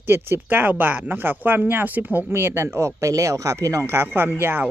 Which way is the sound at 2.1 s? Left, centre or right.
Right.